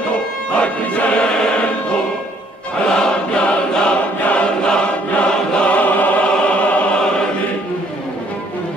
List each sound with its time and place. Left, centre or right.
0.6 s music: left
2.9 s choir: centre